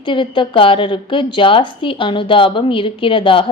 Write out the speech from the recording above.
சீர்திருத்தக்காரருக்கு ஜாஸ்தி அனுதாபம் இருக்கிறதாக.